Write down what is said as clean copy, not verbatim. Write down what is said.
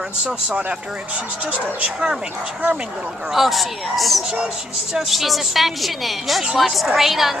And so sought after, and she's just a charming, charming little girl. Oh, she is. Isn't she? She's just She's so affectionate. Sweetie. Yeah, she walks great on